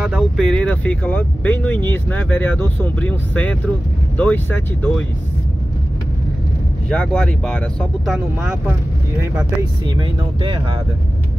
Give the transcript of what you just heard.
Da U Pereira fica logo bem no início, né? Vereador Sombrinho, Centro 272. Jaguaribara. Só botar no mapa e vem bater em cima, hein? Não tem errada.